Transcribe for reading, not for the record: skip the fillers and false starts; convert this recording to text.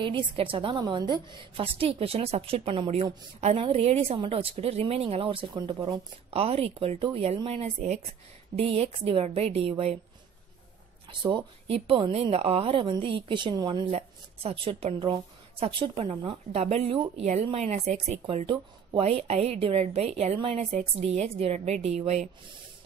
Radius கிடைச்சா தான் நம்ம வந்து ஃபஸ்ட் ஈக்குவேஷனில் சப்ஸ்டியூட் பண்ண முடியும். அதனால ரேடியஸை மட்டும் வச்சுக்கிட்டு ரிமைனிங் எல்லாம் ஒரு சைடு கொண்டு போகிறோம். R equal to L minus x dx divide by dy. So இப்போ வந்து இந்த ஆரை வந்து ஈக்குவேஷன் ஒன்ல சப்ஸ்டியூட் பண்ணுறோம். சப்ஸ்டியூட் பண்ணோம்னா W L minus x equal to yi divide by L minus x dx divide by dy.